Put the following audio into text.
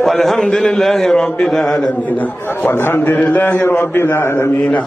والحمد لله رب العالمين. والحمد لله رب العالمين.